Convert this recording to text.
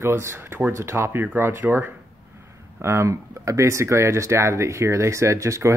Goes towards the top of your garage door. Basically, I just added it here. They said just go